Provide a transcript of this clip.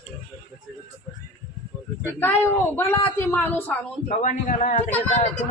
ते काय हो, मला ते माणूस आणून दे. कवा निघालाय आता हे?